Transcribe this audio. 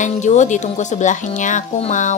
Lanjut di tungku sebelahnya aku mau